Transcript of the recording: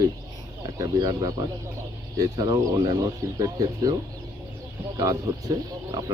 একটা বিরাট ব্যাপার। এছাড়াও অন্যান্য শিল্পের ক্ষেত্রেও কাজ হচ্ছে। আপনারা।